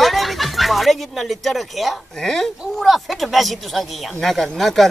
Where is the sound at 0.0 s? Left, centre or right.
Centre.